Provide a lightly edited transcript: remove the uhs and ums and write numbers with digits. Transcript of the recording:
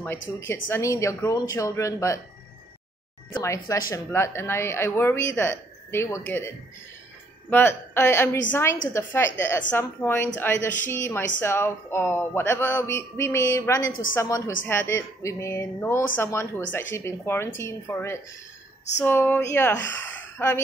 My two kids, I mean, they're grown children, but my flesh and blood, and I worry that they will get it. But I'm resigned to the fact that at some point, either she, myself, or whatever, we may run into someone who's had it. We may know someone who has actually been quarantined for it. So, yeah, I mean,